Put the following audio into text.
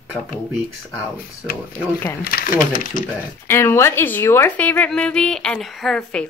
Couple weeks out, so it wasn't too bad. And what is your favorite movie and her favorite?